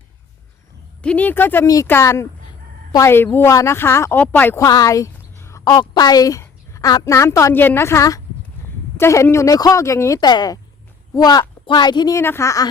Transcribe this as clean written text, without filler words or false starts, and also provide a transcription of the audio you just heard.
ที่นี่ก็จะมีการ ปล่อยวัวนะคะโอ้ปล่อยควาย ออกไป อาบน้ำตอนเย็นนะคะ จะเห็นอยู่ในคอกอย่างนี้แต่ วัวควายที่นี่นะคะอา